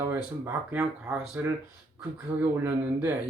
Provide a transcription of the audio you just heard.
해서 막 그냥 과세를 급격하게 올렸는데.